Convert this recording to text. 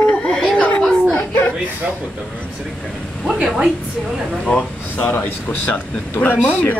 Veits raputab, mis seal ikka. Olge vait, see ei ole naljakas. Oh, sa raisk, kust sealt nüüd tuleb?